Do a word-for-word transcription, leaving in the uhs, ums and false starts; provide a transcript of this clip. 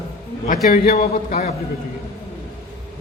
आजच्या विजयाबाबत काय आपली प्रतिक्रिया?